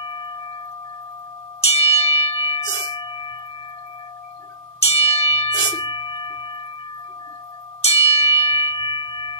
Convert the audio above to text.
(no speech)